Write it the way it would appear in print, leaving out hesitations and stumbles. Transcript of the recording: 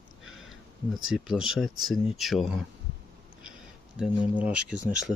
На цій планшетці нічого. Де мурашки знайшли.